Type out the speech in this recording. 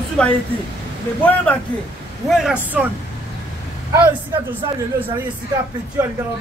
Mosusu baye te, mais boyeba ke Werrason awa esika toza lelo ezali esika petit alingaka.